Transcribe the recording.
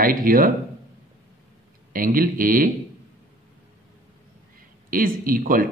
Right here, angle A is equal